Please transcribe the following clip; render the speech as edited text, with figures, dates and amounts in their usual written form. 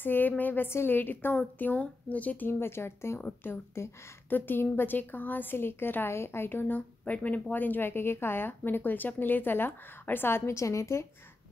से मैं वैसे लेट इतना उठती हूँ, मुझे 3 बजे उठते हैं उठते उठते, तो 3 बजे कहाँ से लेकर आए I don't know, but मैंने बहुत इन्जॉय करके खाया। मैंने कुलचा अपने लिए तला और साथ में चने थे।